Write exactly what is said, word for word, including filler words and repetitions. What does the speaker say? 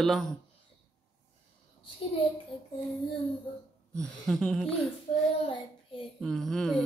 Ahụ. Chineke gọzie unu. Please follow my page. Mhm.